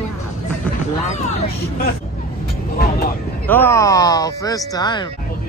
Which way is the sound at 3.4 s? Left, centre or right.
Centre.